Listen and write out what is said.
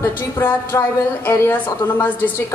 The Tripura Tribal Areas Autonomous District.